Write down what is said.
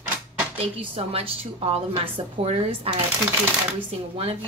Thank you so much to all of my supporters. I appreciate every single one of you.